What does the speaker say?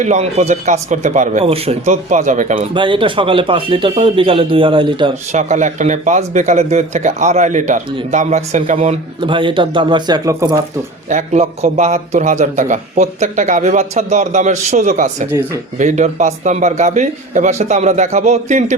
Long project কাজ করতে পারবে। অবশ্যই। দুধ পাওয়া যাবে কেমন? ভাই, এটা সকালে 5 লিটার পাবে, বিকালে 2-2.5 লিটার। সকালে একটা নে 5, বিকালে 2 থেকে 2.5 লিটার। দাম রাখছেন কেমন? ভাই, এটার দাম রাখছে 1,72,000। 1,72,000 টাকা। প্রত্যেকটা গাভী বাচ্চার দরদামের সুযোগ আছে। জি জি। ভিডিওর 5 নাম্বার গাভী। এবার সাথে আমরা দেখাবো তিনটি।